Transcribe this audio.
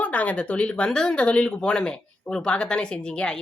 நாங்கள் இந்த தொழிலுக்கு வந்ததும் இந்த தொழிலுக்கு போனோமே, உங்களுக்கு பார்க்கத்தானே செஞ்சீங்க.